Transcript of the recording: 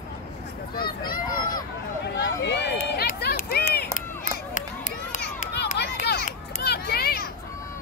Step out now. Yes, LP! Come on, let's go! Come on, Kate!